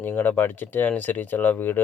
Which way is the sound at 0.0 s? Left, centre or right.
Left.